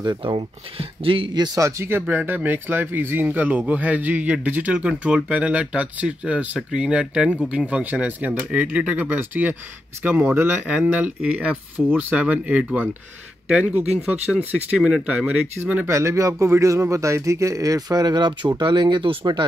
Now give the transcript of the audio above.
देता हूँ जी। ये साची के ब्रांड है, makes life easy इनका लोगो है जी। ये digital control panel है, टच स्क्रीन है, 10 कुकिंग फंक्शन है इसके अंदर, 8 लीटर कैपेसिटी है। इसका मॉडल है NLAF4781। 10 cooking function, 60 minute timer. एक चीज़ मैंने पहले भी आपको वीडियोस में बताई थी कि एयर फ्रायर अगर आप छोटा लेंगे तो उसमें